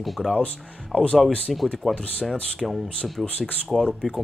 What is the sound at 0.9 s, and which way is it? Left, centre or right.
Speech, left.